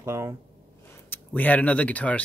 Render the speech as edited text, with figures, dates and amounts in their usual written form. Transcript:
Clone. We had another guitarist.